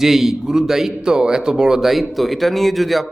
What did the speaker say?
যেই গুরু দায়িত্ব, এত বড় দায়িত্ব, এটা নিয়ে যদি